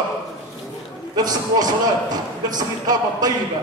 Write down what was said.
نفس المواصلات، نفس الإقامة الطيبة.